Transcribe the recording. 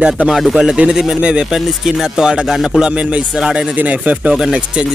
තමයි අඩු කරලා තියෙන්නේ. ඉතින් මෙන්න මේ වෙපන් ස්කින් එකත් ඔයාලට ගන්න පුළුවන් මෙන්න මේ ඉස්සරහට එන තියෙන FF token exchange.